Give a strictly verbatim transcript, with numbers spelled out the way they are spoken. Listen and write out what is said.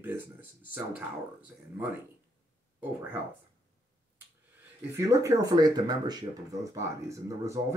Business and cell towers and money over health. If you look carefully at the membership of those bodies and the resolving